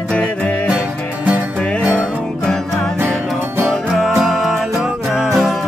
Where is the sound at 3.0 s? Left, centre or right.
Right.